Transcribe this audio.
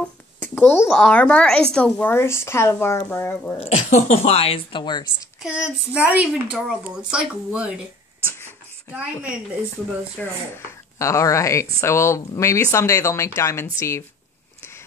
Gold armor is the worst kind of armor ever. Why is it the worst? Because it's not even durable. It's like wood. Diamond is the most durable. All right. So maybe someday they'll make Diamond Steve.